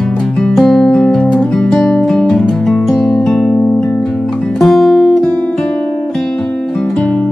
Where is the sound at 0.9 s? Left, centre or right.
Centre.